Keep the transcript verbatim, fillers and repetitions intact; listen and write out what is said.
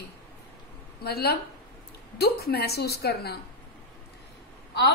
मतलब दुख महसूस करना। अब।